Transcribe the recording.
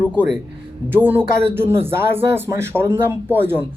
করে যৌন কাজের জন্য যা যা মানে সরঞ্জাম প্রয়োজন।